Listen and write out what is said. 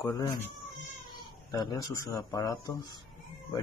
Recuerden darle a sus aparatos.